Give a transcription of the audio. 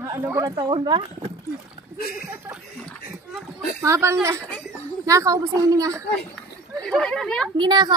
Ano ba na taon ba? Mga pangga, nakakaubos ng hininga. Hindi.